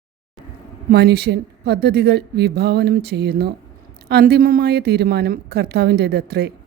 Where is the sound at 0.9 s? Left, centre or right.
Right.